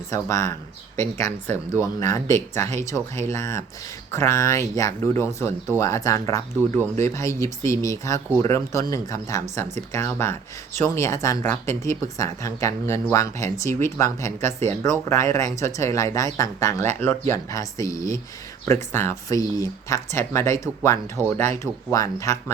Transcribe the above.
สว่าง เป็นการเสริมดวงนะ เด็กจะให้โชคให้ลาภ ใครอยากดูดวงส่วนตัวอาจารย์รับดูดวงด้วยไพ่ยิปซีมีค่าครูเริ่มต้น 1 คำถาม 39 บาท ช่วงนี้อาจารย์รับเป็นที่ปรึกษาทางการเงินวางแผนชีวิต วางแผนเกษียณโรคร้ายแรงชดเชยรายได้ต่างๆ และลดหย่อนภาษี ปรึกษาฟรี ทักแชทมาได้ทุกวันโทรได้ทุกวันทักมา